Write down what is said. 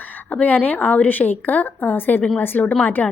അപ്പോൾ ഞാൻ ആ ഒരു ഷേക്ക് സെർവിങ് ഗ്ലാസ്സിലോട്ട് മാറ്റുകയാണ്.